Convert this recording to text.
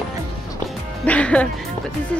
But this is